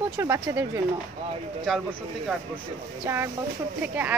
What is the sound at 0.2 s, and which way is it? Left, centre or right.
Speech, centre.